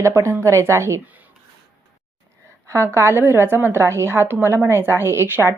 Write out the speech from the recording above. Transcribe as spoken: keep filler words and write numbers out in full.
पठण करायचा आहे. हा कालभैरवाचा मंत्र आहे, हा तुम्हाला म्हणायचा आहे एकशे आठ.